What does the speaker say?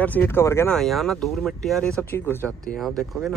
यार seat cover के ना यहाँ ना धूल मिट्टी यार ये सब चीज घुस जाती है, आप देखोगे ना।